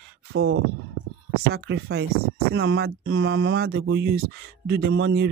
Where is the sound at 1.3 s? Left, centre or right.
Right.